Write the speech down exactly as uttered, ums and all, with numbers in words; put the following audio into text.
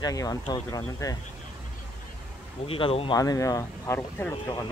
굉장히 많다고 들었는데 모기가 너무 많으면 바로 호텔로 들어갑니다.